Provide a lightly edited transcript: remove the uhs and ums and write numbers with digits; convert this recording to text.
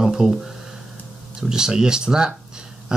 So we'll just say yes to that.